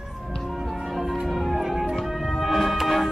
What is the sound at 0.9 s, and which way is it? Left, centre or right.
Music, centre.